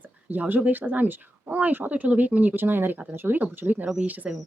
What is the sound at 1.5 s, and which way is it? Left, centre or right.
Speech, right.